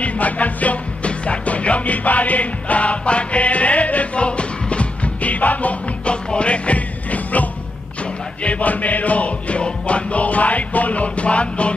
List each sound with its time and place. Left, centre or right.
0.0 s music: left